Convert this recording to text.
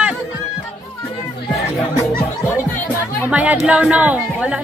O may adlaw no. Wala.